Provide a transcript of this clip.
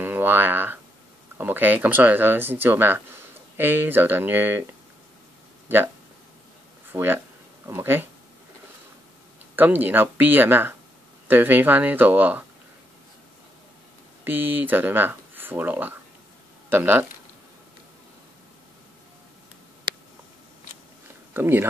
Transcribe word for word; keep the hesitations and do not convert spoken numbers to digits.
Y 啊，O 唔 OK？咁所以首先先知道咩啊？A 就等於一負一，O 唔 OK？咁然後 B 係咩啊？對比翻呢度喎，B 就等於咩啊？負六啦，得唔得？咁然後。